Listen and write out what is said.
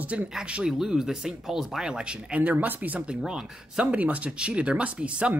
Didn't actually lose the St. Paul's by-election, and there must be something wrong. Somebody must have cheated. There must be some